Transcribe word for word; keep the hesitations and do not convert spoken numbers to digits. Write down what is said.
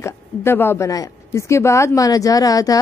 का दबाव बनाया, जिसके बाद माना जा रहा था।